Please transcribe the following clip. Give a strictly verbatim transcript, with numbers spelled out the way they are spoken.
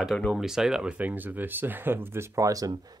I don't normally say that with things of this of this price and